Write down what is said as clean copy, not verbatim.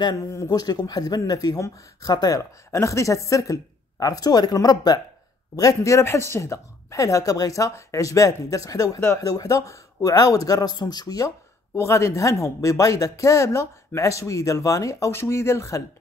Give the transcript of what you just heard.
ما نقولش لكم واحد البنه فيهم خطيرة. أنا خديت هاد ال cercle، عرفتوا هذاك المربع، بغيت نديرها بحال الشهده بحال هكا، بغيتها عجباتني، درت وحده وحده وحده وحده وعاود قرصتهم شوية، وغادي ندهنهم ببيضه كاملة مع شوية ديال ال vanille او شوية ديال الخل.